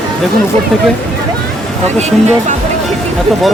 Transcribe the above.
দেখুন উপর থেকে কত সুন্দর, এত বড়।